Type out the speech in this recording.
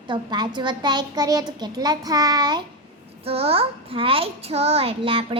તો 5 વત્તા 1 કરીએ તો કેટલા થાય? તો થાય 6. એટલે આપણે